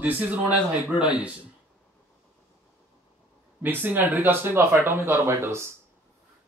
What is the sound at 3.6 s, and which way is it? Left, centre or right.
Speech, right.